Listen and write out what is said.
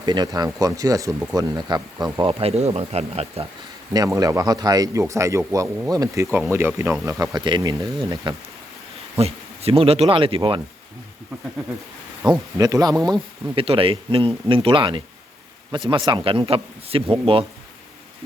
เป็นแนวทางความเชื่อส่วนบุคคลนะครับขออภัยเด้อบางท่านอาจจะแนมบางแล้วว่าเฮาไทยโยกซ้ายโยกขวาโอ้ยมันถือกล่องมือเดียวพี่น้องนะครับเข้าใจแอดมินเด้อนะครับ เฮ้ยสิมึงเดือนตุลาเลยติพ่อวัน เอ้าเดือนตุลามึงมันเป็นตัวใด1ตุลานี่ มันสิมาซ้ำกันกับ16บ่